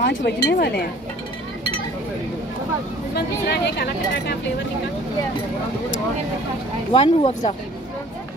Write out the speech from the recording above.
5 बजने वाले हैं। दूसरा है काला खट्टा का फ्लेवर निकाल। वन रूह अफ़ज़ा।